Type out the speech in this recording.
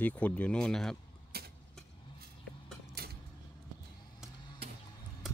ที่ขุดอยู่นู่นนะครับ